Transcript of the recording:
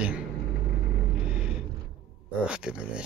Ах ты, блядь.